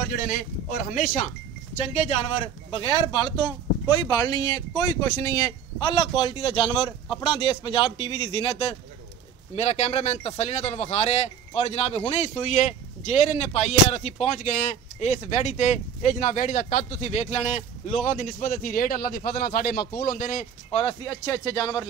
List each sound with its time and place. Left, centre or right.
0.1 s speech: left
2.0 s speech: left
9.6 s speech: left